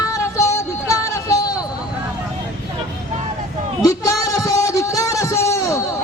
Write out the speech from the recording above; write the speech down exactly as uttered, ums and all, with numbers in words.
असो, धिक्कार असो, धिक्कार असो, धिक्कार असो.